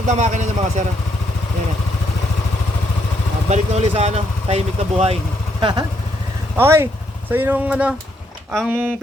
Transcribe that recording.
Na makina niya, mga sir. Yan oh. Balik na uli sa ano, tahimik na buhay. Okay. So yun yung ano, ang